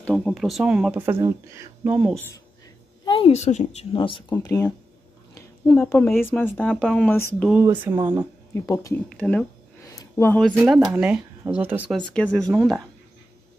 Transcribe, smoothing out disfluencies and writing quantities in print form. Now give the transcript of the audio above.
Então, comprou só uma pra fazer no almoço. É isso, gente. Nossa comprinha não dá por mês, mas dá pra umas 2 semanas e pouquinho, entendeu? O arroz ainda dá, né? As outras coisas que às vezes não dá.